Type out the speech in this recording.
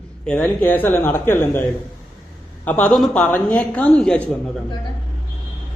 ഏതായാലും കേസല്ലേ, നടക്കല്ലേ എന്തായാലും. അപ്പൊ അതൊന്ന് പറഞ്ഞേക്കാന്ന് വിചാരിച്ചു വന്നതാണ്.